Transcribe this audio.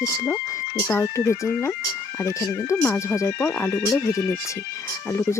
ছিল, তাও একটু ভেজে নিলাম। আর এখানে কিন্তু মাছ ভাজার পর আলুগুলো ভেজে নিচ্ছি। আলুগুলো।